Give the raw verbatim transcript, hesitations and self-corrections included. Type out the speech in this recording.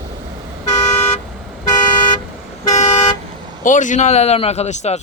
Orijinal alarm arkadaşlar.